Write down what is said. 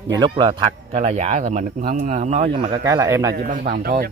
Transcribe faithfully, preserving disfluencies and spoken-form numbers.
Nhiều lúc là thật hay là giả thì mình cũng không không nói, nhưng mà cái cái là em là chỉ bán phòng thôi.